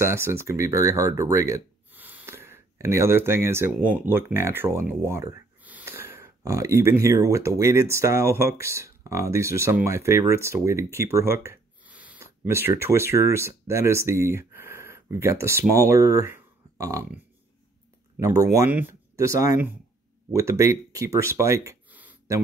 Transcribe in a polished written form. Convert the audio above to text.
It's going to be very hard to rig it. And the other thing is it won't look natural in the water. Even here with the weighted style hooks, these are some of my favorites, the weighted keeper hook. Mr. Twisters, that is the, we've got the smaller number one design with the bait keeper spike. Then